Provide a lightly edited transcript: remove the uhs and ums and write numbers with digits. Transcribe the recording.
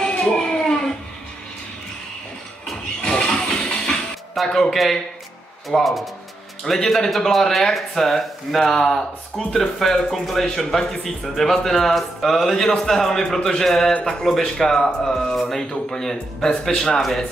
Tak OK, wow. Lidi, tady to byla reakce na Scooter Fail Compilation 2019. Lidi, noste helmy, protože ta koloběžka není to úplně bezpečná věc.